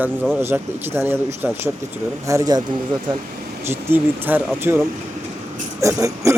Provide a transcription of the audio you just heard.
Geldiğim zaman özellikle iki tane ya da üç tane tişört getiriyorum. Her geldiğimde zaten ciddi bir ter atıyorum.